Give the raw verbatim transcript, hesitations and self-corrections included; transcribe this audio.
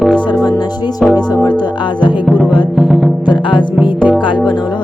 सर्वांना श्री स्वामी समर्थ. आज आहे गुरुवार, तर आज मी इथे काल बनवला.